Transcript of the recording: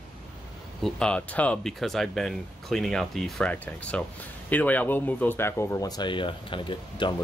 tub because I've been cleaning out the frag tank. So either way, I will move those back over once I kind of get done with.